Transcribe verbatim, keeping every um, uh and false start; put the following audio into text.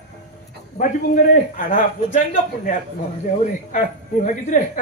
ಬಾಜಿ ಪುಂಗರೇ. ಅಣ ಭುಜಂಗ ಪುಣ್ಯಾತ್ಮ. ಅದೇ ಅವರೇ, ನೀವು ಹಾಗಿದ್ರೆ.